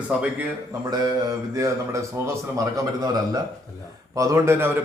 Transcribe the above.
സഭയ്ക്ക് നമ്മുടെ വിദ്യ നമ്മുടെ സ്രോതസ്സിന് മറക്കാൻ പറ്റുന്നവരല്ല. അപ്പൊ അതുകൊണ്ട് തന്നെ അവർ.